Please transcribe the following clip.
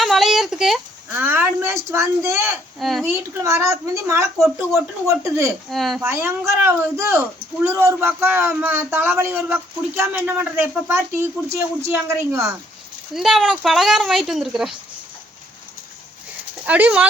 மலை ஏறதுக்கு. ஆடு மேய்ச்சிட்டு வந்து வீட்டுக்குள்ள வராதுக்கு முந்தி மழை கொட்டு கொட்டுன்னு கொட்டுது. பயங்கர இது குளிர் ஒரு பக்கம், தலைவலி ஒரு பக்கம். குடிக்காம என்ன பண்றது? எப்ப பாரு டீ குடிச்சியே குடிச்சியாங்கிறீங்க. இந்த உனக்கு பலகாரம் வாங்கிட்டு வந்திருக்கிறேன். அப்படியே மழை.